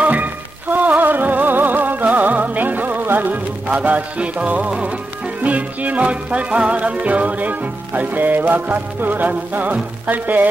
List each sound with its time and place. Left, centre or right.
0.0 s music: right
3.8 s music: right